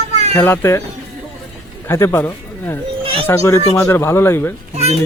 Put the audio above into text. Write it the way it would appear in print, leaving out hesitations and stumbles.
ঠেলাতে খাইতে পারো। হ্যাঁ, আশা করি তোমাদের ভালো লাগবে। জিনিস।